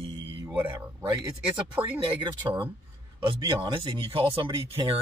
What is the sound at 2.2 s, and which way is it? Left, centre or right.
Speech, right.